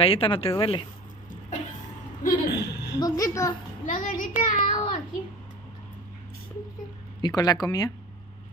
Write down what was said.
Galleta no te duele. Un poquito. La galleta hago aquí. ¿Y con la comida?